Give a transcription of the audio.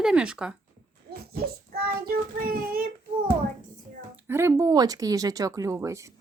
Дамюшка? Мішка любить. Грибочки їжачок любить.